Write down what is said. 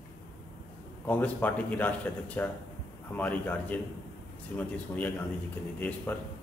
Congress party की राष्ट्रीय अध्यक्षा हमारी गार्जियन श्रीमती सोनिया गांधी जी के निर्देश पर।